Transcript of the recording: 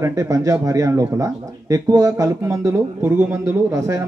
అంటే పంజాబ్, హర్యానా లోపల ఎక్కువగా కలుపు మందులు, పురుగు మందులు, రసాయన